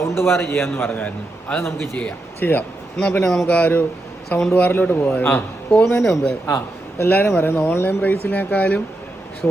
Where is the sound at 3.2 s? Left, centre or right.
Centre.